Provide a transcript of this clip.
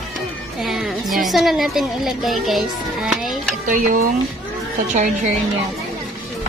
Ayan. Susunod natin ilagay, guys, ay ito yung sa charger niya.